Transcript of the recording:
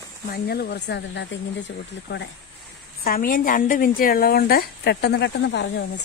മഞ്ഞൾ കുറച്ച് നട്ടിട്ടുണ്ട് ആ തെങ്ങിന്റെ ചുവട്ടിൽ കൂടെ. സമയം 2 മിനിറ്റ് ഉള്ളതുകൊണ്ട് പെട്ടെന്ന് പെട്ടെന്ന് പറഞ്ഞു വന്നു.